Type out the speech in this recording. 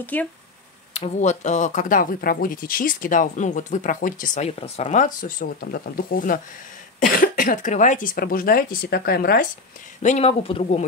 Вот, когда вы проводите чистки, да, ну вот вы проходите свою трансформацию, все вот там, да, там духовно открываетесь, пробуждаетесь, и такая мразь, но я не могу по-другому.